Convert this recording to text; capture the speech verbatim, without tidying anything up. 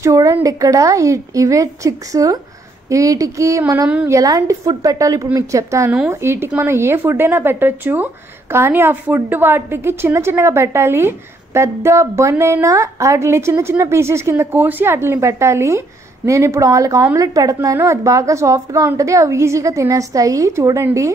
చూడండి ఇక్కడ ఇవే చిక్స్. వీటికి మనం ఎలాంటి ఫుడ్ పెట్టాలో ఇప్పుడు మీకు చెప్తాను. వీటికి మనం ఏ ఫుడ్ అయినా పెట్టొచ్చు, కానీ ఆ ఫుడ్ వాటికి చిన్న చిన్నగా పెట్టాలి. పెద్ద బన్ అయినా వాటిని చిన్న చిన్న పీసెస్ కింద కోసి వాటిని పెట్టాలి. నేను ఇప్పుడు వాళ్ళకి ఆమ్లెట్ పెడుతున్నాను, అది బాగా సాఫ్ట్గా ఉంటుంది, అవి ఈజీగా తినేస్తాయి. చూడండి.